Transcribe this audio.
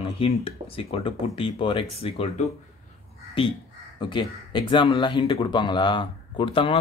Hint is equal to put e power x equal to t. Okay, எக்ஸாம்பிள்லாம் hint கொடுப்பாங்களா? கொடுத்தாங்கன்னா.